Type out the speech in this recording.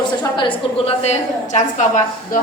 সরকারি স্কুলগুলোতে চান্স পাবা।